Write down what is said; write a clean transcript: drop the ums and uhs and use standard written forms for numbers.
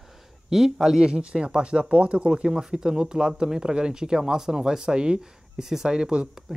E ali a gente tem a parte da porta, eu coloquei uma fita no outro lado também para garantir que a massa não vai sair, e se sair depois a